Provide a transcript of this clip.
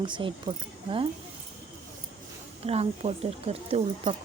Side போட்டுக்கோங்க. Wrong போட்டு இருக்கிறது உள்பக்கம்.